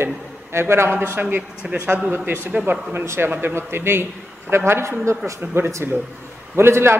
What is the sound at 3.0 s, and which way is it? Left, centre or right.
A man's voice, right.